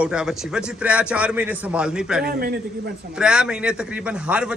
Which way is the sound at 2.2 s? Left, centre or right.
Right.